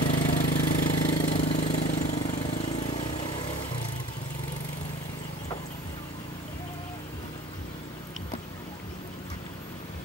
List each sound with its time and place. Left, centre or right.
0.0 s engine: left